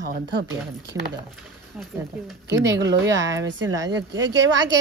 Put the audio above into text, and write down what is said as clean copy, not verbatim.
好，很特別，很 Q 的。給你個女啊，係咪先啦？幾玩幾。